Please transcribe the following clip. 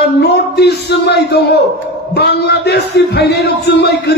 North East chwng bai tongo, Bangladesh ni phainai rok chwng bai kwrwi.